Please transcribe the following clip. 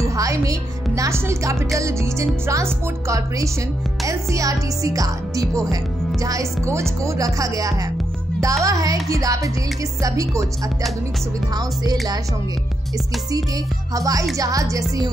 दुहाई में National Capital Region Transport Corporation NCRTC का डिपो है, जहां इस कोच को रखा गया है। दावा है कि रैपिड रेल के सभी कोच अत्याधुनिक सुविधाओं से लैस होंगे। इसकी सीटें हवाई जहाज जैसी होंगी।